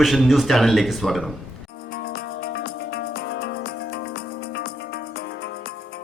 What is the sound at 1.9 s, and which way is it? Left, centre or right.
Music, left.